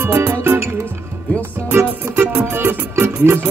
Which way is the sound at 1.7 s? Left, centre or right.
Right.